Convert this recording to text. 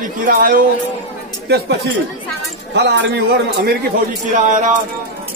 किरा आयो, त्यसपछि फल आर्मी वर्म अमेरिकी फौजी किरा आएर।